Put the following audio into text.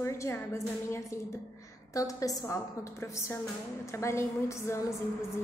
De águas na minha vida, tanto pessoal quanto profissional. Eu trabalhei muitos anos, inclusive.